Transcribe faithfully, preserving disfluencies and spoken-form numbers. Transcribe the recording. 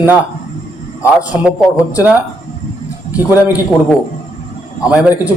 না, আর সম্ভবপর হচ্ছে না, কী করে আমি কি করব, আমার এবারে কিছু।